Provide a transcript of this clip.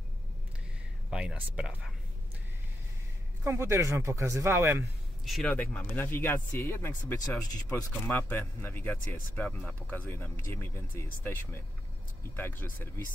Fajna sprawa. Komputer już Wam pokazywałem. Środek mamy nawigację, jednak sobie trzeba rzucić polską mapę. Nawigacja jest sprawna, pokazuje nam, gdzie mniej więcej jesteśmy i także serwisy.